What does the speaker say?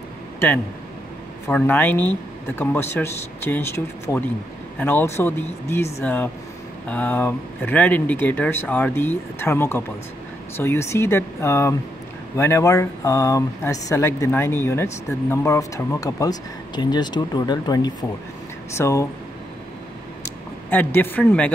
10. For 9E, the combustors change to 14. And also these red indicators are the thermocouples. So you see that whenever I select the 9E units, the number of thermocouples changes to total 24. So at different